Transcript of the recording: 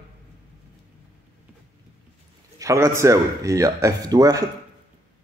شحال غتساوي؟ هي f de واحد.